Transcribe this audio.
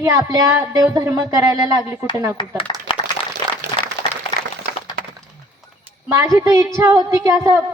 ही आपल्या देवधर्म करायला लागली कुठं ना कुठं. माझी तर इच्छा होती की असं.